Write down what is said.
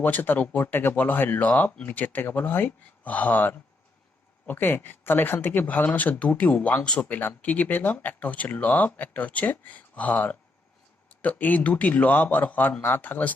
আছে তার উপরটাকে বলা হয় লব, নিচেরটাকে বলা হয় হর। ওকে, তাহলে এখান থেকে ভগ্নাংশের দুটি অংশ পেলাম। কি কি পেলাম? একটা হচ্ছে লব, একটা হচ্ছে হর। তো এই দুটি লব আর হর না থাকলে।